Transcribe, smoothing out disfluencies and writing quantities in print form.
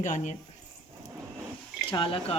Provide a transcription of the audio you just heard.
Onion చాలా.